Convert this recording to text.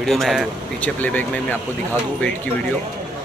Video मैं पीछे playback में मैं आपको दिखा दूँ वेट की वीडियो।